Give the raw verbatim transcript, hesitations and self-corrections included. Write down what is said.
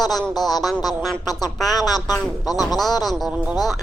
ரெண்டு இடங்கள்லாம் பச்சை பாலாட்டம் வெள்ளை வெள்ளையரெண்டு இருந்தது.